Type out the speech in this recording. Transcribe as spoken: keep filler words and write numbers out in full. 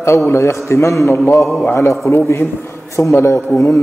أو ليختمن الله على قلوبهم ثم لا يكونن.